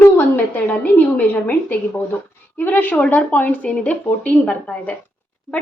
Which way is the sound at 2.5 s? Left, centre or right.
Left.